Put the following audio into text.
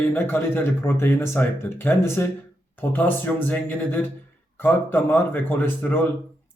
Kaliteli proteine sahiptir. Kendisi potasyum zenginidir. Kalp damar ve kolesterol.